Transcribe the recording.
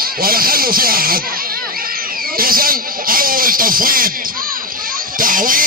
ولا خلوا فيها حد. إذا أول تفويض تعويض.